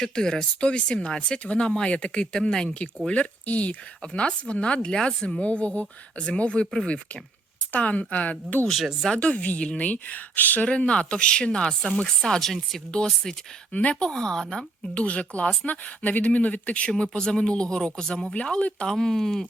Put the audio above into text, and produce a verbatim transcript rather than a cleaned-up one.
чотири сто вісімнадцять, вона має такий темненький колір, і в нас вона для зимового, зимової прививки. Стан, е, дуже задовільний, ширина, товщина самих саджанців досить непогана, дуже класна, на відміну від тих, що ми позаминулого року замовляли, там